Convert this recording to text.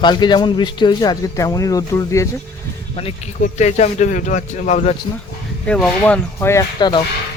কালকে যেমন বৃষ্টি হয়েছে, আজকে তেমনই রোদ্দুর দিয়েছে। মানে কি করতে চাইছে আমি তো ভাবতে পারছি না। হে ভগবান, হয় একটা দাও।